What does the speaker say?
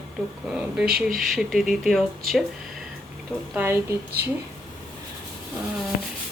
একটু বেশি সিটি দিতে হচ্ছে, তো তাই দিচ্ছি। আর।